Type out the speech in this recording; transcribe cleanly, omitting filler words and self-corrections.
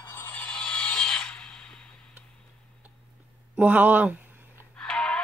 Well, hello.